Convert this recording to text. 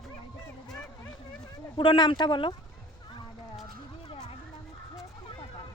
পুরো নামটা বলো। আর দিদির আইডি নাম হচ্ছে টুম্পা পাল।